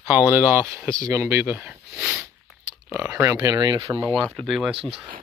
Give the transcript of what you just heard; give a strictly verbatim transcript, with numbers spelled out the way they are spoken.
Hauling it off. This is gonna be the uh, round pen arena for my wife to do lessons.